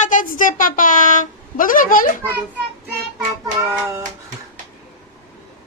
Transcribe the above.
Father's Day, Papa. বলো না, বলো। Papa.